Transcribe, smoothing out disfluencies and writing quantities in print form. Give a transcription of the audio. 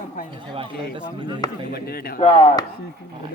4.